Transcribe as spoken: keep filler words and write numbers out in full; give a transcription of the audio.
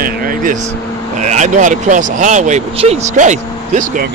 Right this. I know how to cross a highway, but Jesus Christ, this is gonna be.